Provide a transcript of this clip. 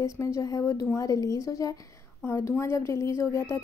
इसमें जो है वो धुआं रिलीज़ हो जाए। और धुआं जब रिलीज़ हो गया था।